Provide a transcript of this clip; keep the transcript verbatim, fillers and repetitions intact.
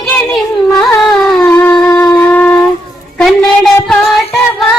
ನಿಮ್ಮ ಕನ್ನಡ ಪಾಠವ.